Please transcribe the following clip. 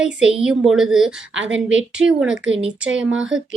செய்யும் பொழுது அதன் வெற்றி உனக்கு நிச்சயமாக.